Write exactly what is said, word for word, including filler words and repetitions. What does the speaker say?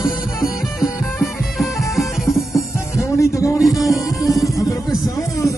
Qué bonito, qué bonito. Ah, pero qué sabor.